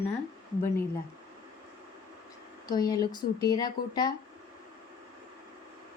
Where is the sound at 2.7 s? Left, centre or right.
Centre.